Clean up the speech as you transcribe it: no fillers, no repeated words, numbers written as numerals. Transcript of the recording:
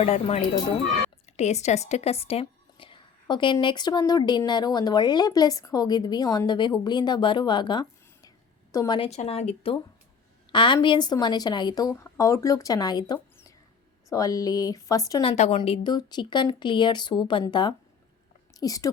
Order ಮಾಡಿರೋದು. Taste ಅಷ್ಟಕ್ಕಷ್ಟೇ. Okay, next ಬಂದು dinner. ಒಂದು ಒಳ್ಳೆ ಪ್ಲೇಸ್ಗೆ ಹೋಗಿದ್ವಿ on the way ಹುಬ್ಳಿಯಿಂದ ಬರುವಾಗ. ತುಂಬಾ ಚೆನ್ನಾಗಿತ್ತು ಆ್ಯಂಬಿಯನ್ಸ್, ತುಂಬಾ ಚೆನ್ನಾಗಿತ್ತು, ಔಟ್ಲುಕ್ ಚೆನ್ನಾಗಿತ್ತು. ಸೊ ಅಲ್ಲಿ ಫಸ್ಟು ನಾನು ತಗೊಂಡಿದ್ದು chicken clear soup ಅಂತ. ಇಷ್ಟು.